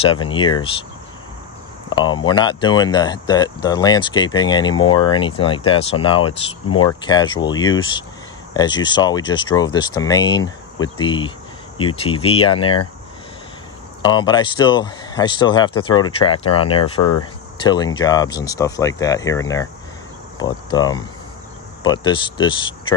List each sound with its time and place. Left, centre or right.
0.0 s speech: centre
2.0 s speech: centre
14.0 s speech: centre
20.3 s cricket: centre
21.8 s speech: centre